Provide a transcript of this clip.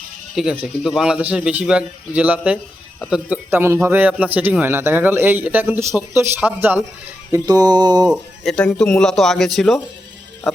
ঠিক আছে। কিন্তু বাংলাদেশের বেশিরভাগ জেলাতে আপনার তেমনভাবে আপনার সেটিং হয় না। দেখা গেল এটা কিন্তু 77 জাল, কিন্তু এটা কিন্তু মূলত আগে ছিল।